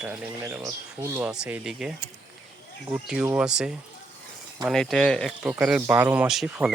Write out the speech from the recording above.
ডালিমের আবার ফুলও আছে এইদিকে, গুটিও আছে। মানে এটা এক প্রকারের 12 মাসই ফলে।